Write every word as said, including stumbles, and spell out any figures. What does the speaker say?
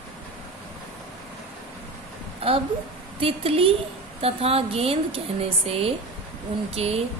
अब तितली तथा गेंद कहने से उनके।